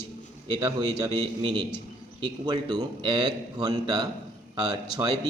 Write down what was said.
এটা হয়ে যাবে minute, equal to 1 ঘন্টা আর 6।